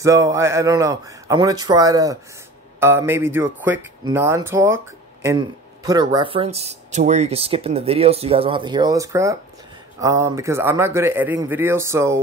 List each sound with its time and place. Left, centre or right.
0.0 s speech: centre